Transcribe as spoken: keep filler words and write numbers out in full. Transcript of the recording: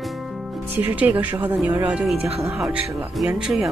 其实这个时候的牛肉就已经很好吃了，原汁原。